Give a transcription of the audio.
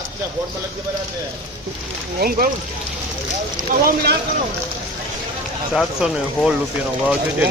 716 રૂપિયાનો ભાવ છે.